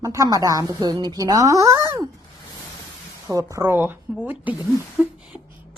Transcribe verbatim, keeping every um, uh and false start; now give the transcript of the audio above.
มันธรรมดาไปเพิงนี่พี่น้อง โพโปรบูตีน